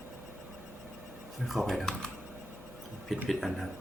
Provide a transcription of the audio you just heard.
ไม่ขอไปนะครับ ผิดอันนะครับ